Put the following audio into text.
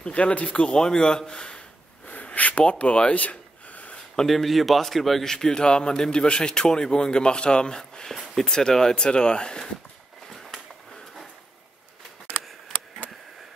Ein relativ geräumiger Sportbereich, an dem die hier Basketball gespielt haben, an dem die wahrscheinlich Turnübungen gemacht haben, etc. etc.